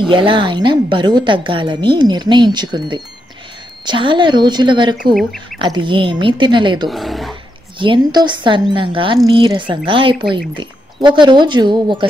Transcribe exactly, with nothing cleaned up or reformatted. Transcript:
ఎలా అయినా బరువు తగ్గాలని నిర్ణయించుకుంది. చాలా రోజుల వరకు అది ఏమీ తినలేదు. ఎంతో సన్నంగా నీరసంగా అయిపోయింది. ఒకరోజు ఒక